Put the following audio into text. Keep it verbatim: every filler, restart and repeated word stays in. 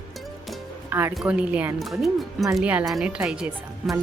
ఆడుకోనిలే అనుకొని మళ్ళీ అలానే ట్రై చేసాం. మళ్ళీ.